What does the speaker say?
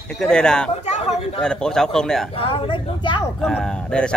Thế cái đây là pấu cháo không đấy ạ? À, đây pấu cháo. À, đây là.